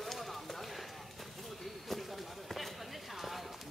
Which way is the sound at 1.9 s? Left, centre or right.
Centre.